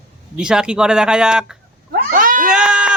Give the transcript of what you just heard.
দিশা কি করে দেখা যাক।